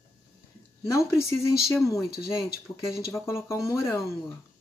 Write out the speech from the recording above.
Não precisa encher muito, gente, porque a gente vai colocar um morango, ó.